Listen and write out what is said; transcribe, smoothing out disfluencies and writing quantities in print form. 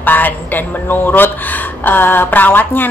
Dan menurut perawatnya.